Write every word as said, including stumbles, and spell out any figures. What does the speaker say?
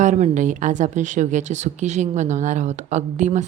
नमस्कार मंडळी, आज आपण शेवग्याची सुकी शेंग बनवणार आहोत. अगदी.